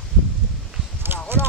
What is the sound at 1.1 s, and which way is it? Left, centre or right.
Clip-clop, right.